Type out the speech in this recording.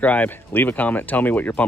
Subscribe, leave a comment, tell me what your pump